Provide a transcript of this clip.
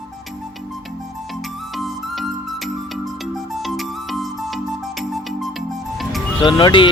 So ನೋಡಿ.